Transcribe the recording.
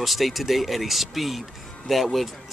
State today at a speed that would